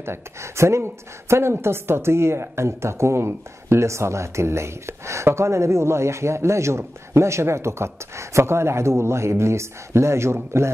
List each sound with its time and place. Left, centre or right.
0.0 s a woman's voice: right